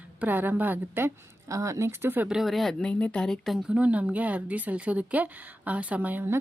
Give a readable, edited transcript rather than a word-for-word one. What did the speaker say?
ಪ್ರಾರಂಭ ಆಗುತ್ತೆ. Next February 15ನೇ ತಾರೀಕು ತನಕನೂ ನಮಗೆ ಅರ್ಜಿ ಸಲ್ಲಿಸೋದಕ್ಕೆ ಸಮಯವನ್ನು.